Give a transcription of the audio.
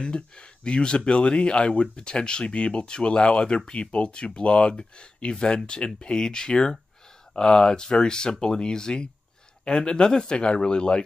The usability, I would potentially be able to allow other people to blog, event, and page here. It's very simple and easy. And another thing I really like.